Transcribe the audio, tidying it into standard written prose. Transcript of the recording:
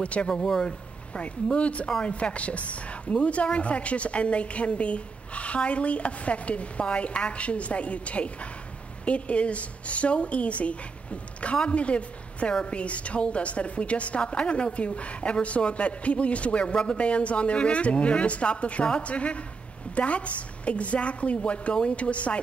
Whichever word. Right. Moods are infectious. Moods are infectious, and they can be highly affected by actions that you take. It is so easy. Cognitive therapies told us that if we just stopped, I don't know if you ever saw that people used to wear rubber bands on their wrist and, you know, to stop the thoughts. That's exactly what going to a site.